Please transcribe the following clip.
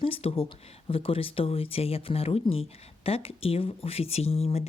Листого використовується як в народній, так і в офіційній медицині.